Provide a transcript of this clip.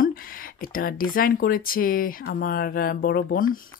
এটা ডিজাইন করেছে আমার বড় বোন।